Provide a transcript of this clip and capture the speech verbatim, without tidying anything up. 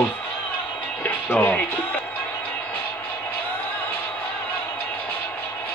Oh.